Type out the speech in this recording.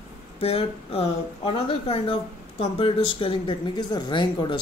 Another kind of comparative scaling technique is the rank order.